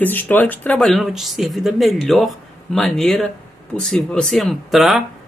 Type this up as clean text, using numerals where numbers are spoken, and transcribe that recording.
Históricas, trabalhando para te servir da melhor maneira possível. Você entrar